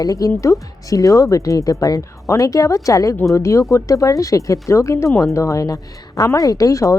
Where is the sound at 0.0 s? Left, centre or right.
Left.